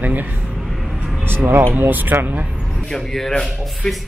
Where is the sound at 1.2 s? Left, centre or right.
Right.